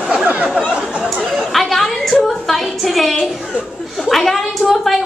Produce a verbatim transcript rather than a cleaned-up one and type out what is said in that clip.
I got into a fight today. I got into a fight.